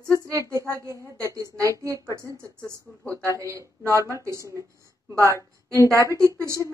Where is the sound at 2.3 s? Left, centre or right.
Centre.